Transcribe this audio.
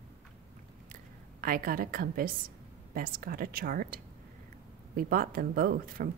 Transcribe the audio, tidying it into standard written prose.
I got a compass, Bess got a chart. We bought them both from